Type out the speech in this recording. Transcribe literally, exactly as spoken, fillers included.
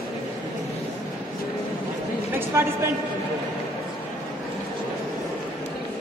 Next participant.